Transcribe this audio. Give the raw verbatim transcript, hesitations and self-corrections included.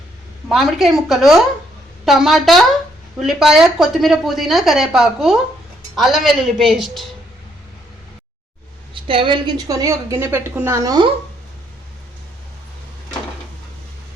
మామిడికాయ ముక్కలు, టమాటా, ఉల్లిపాయ, కొత్తిమీర, పుదీనా, కరివేపాకు, అల్లం వెల్లుల్లి పేస్ట్. స్టవ్ వెలిగించుకొని ఒక గిన్నె పెట్టుకున్నాను.